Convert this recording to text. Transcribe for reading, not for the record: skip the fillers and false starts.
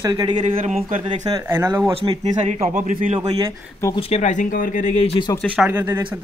Category की तरफ move करते देख सकते एनालॉग वॉच में इतनी सारी top up refill हो गई है, तो कुछ के प्राइसिंग कवर करेंगे। जी शॉक से स्टार्ट करते देख सकते।